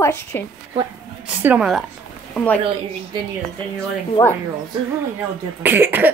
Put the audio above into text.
Question. What? Sit on my lap. I'm like, Really, then you're letting 4-year-olds. There's really no difference.